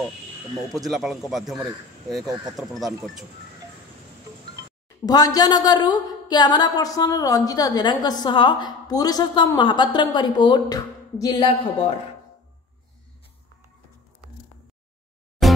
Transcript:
ଉପଜିଲ୍ଲାପାଳଙ୍କ ମାଧ୍ୟମରେ ଏକ ପତ୍ର ପ୍ରଦାନ କରିଛୁ। ଭଞ୍ଜନଗରରୁ କ୍ୟାମେରା ପର୍ସନ ରଞ୍ଜିତା ଜେନାଙ୍କ ସହ ପୁରୁଷୋତ୍ତମ ମହାପାତ୍ରଙ୍କ ରିପୋର୍ଟ, ଜିଲ୍ଲା ଖବର।